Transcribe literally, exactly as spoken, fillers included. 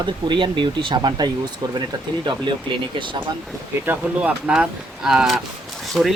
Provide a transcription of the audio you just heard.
আমাদের Korean beauty সাবানটা use করবেন। এটা থ্রি ডব্লিউ ক্লিনিকের সাবান। এটা হলো আপনার শরীর।